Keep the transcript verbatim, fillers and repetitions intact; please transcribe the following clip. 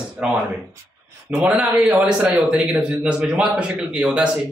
روان وي. نو مولانا هغې حوالې سره یو تحریک نظم جماعت په شکل کې یو داسې.